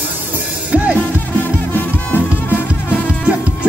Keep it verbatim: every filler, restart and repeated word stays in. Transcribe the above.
เฮ้ย